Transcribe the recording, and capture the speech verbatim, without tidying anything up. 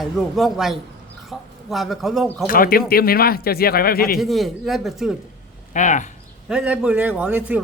ลูกลงไปเขาว่าไปเขาลงเขา เขาเต็มเต็มเห็นไหมเจ้าเสียข่อยไปที่นี่ ที่นี่เลยไปซื้อ อ่า แล้วแล้วมือเลยออกเลยซื้อ